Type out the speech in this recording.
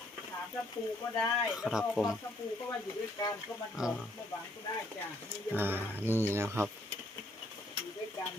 ถามทัพปูก็ได้ ครับผม แล้วก็ทัพปูก็ว่าอยู่ด้วยกันก็มันบอกไม่หวังก็ได้จ้ะมีเยอะ นี่นะครับ อยู่ด้วยกัน